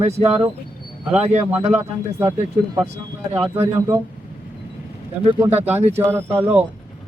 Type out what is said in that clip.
రమేష్ గారు, అలాగే మండల కాంగ్రెస్ అధ్యక్షులు పరశురామ్ గారి ఆధ్వర్యంలో జమ్మికుంట గాంధీ చౌరస్తాలో